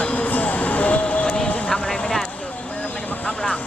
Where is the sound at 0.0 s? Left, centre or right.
Left.